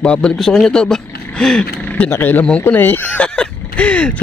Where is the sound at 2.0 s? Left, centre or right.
Left.